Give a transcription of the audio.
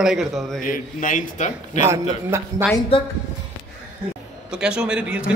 पढ़ाई करता था ये। 9th तक, 10th तक। 9th तक। तो कैसे हो मेरे रील्स के?